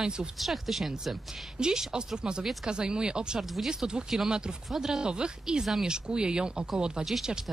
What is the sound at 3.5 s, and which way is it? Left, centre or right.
Speech, centre.